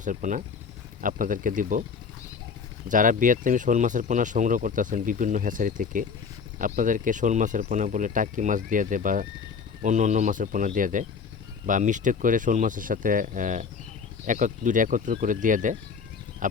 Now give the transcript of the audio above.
মাছের পোনা আপনাদেরকে দিব। যারা ভিয়েতনামি শোল মাছের পোনা সংগ্রহ করতেছেন বিভিন্ন হ্যাচারি থেকে, আপনাদেরকে শোল মাছের পোনা বলে টাকি মাছ দিয়ে দেয় বা অন্য অন্য মাছের পোনা দিয়ে দেয়, বা মিস্টেক করে শোল মাছের সাথে দুটো একত্র করে দিয়ে দেয়।